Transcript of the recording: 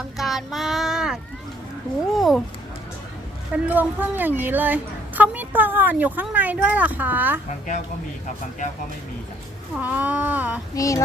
ลังการมาก โอ้ เป็นรวงผึ้งอย่างนี้เลย เขามีตัวอ่อนอยู่ข้างในด้วยเหรอคะ บางแก้วก็มีครับ บางแก้วก็ไม่มีจ้ะ อ๋อ นี่